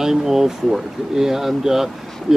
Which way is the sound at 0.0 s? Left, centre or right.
Centre.